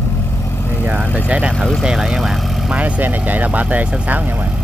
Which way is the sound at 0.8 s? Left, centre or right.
Right.